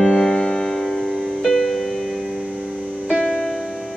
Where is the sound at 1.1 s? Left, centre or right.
Centre.